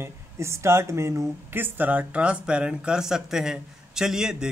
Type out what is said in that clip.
Start menu किस तरह transparent कर सकते हैं, चलिए।